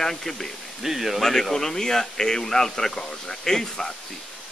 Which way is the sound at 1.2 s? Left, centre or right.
Centre.